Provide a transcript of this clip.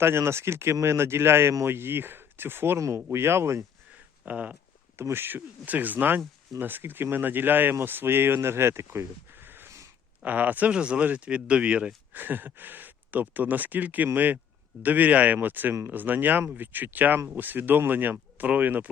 Питання, наскільки ми наділяємо їх, цю форму уявлень, тому що цих знань, наскільки ми наділяємо своєю енергетикою. А це вже залежить від довіри. Тобто, наскільки ми довіряємо цим знанням, відчуттям, усвідомленням про.